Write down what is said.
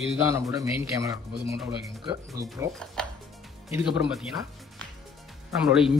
இதுதான் நம்மளோட main camera இருக்கும்போது மோட்டோ விளாகிங்க்கு GoPro. இதுக்கப்புறம் பார்த்தீங்கன்னா நம்மளோட.